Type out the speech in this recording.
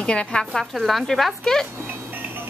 You gonna pass off to the laundry basket?